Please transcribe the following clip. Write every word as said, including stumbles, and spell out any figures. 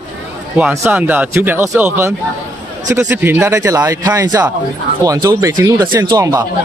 晚上的九点二十二分。这个视频带大家来看一下广州北京路的现状吧。